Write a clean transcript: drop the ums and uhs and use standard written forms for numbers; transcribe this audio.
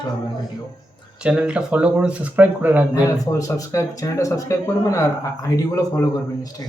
পাবেন ভিডিও। চ্যানেলটা ফলো করে সাবস্ক্রাইব করে রাখবেন। হ্যাঁ, সাবস্ক্রাইব, চ্যানেলটা সাবস্ক্রাইব করবেন আর আইডিগুলো ফলো করবেন ইনস্টাগ্রাম।